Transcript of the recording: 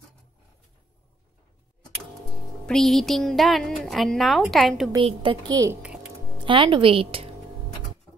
Preheating done, and now time to bake the cake and wait.